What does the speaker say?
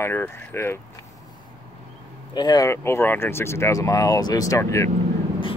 It had over 160,000 miles. It was starting to get